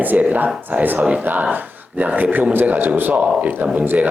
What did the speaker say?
알지, 얘들아? 자, 그래서 일단 그냥 대표 문제 가지고서 일단 문제.